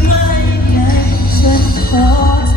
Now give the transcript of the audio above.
ว่ายังไงฉันขอ